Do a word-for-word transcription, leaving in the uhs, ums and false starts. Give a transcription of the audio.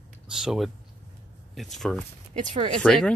So it it's for It's for it's fragrance?